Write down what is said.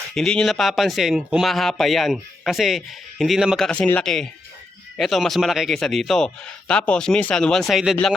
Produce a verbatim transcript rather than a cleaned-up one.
Hindi nyo napapansin, humahapa yan. Kasi hindi na magkakasing laki. Ito, mas malaki kaysa dito. Tapos, minsan, one-sided lang.